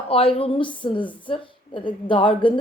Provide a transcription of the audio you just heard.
Ayrılmışsınızdır ya da dargınlık.